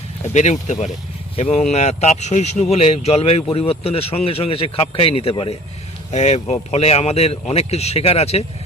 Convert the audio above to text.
বেড়ে উঠতে পারে এবং তাপ সহিষ্ণু বলে জলবায়ু পরিবর্তনের সঙ্গে সঙ্গে সে খাপ খাইয়ে নিতে পারে। ফলে আমাদের অনেক কিছু শেখার আছে।